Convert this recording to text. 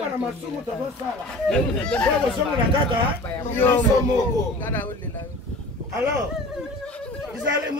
Na masumu tozosala oyo kozongola kaka biso moko. Alors ezali.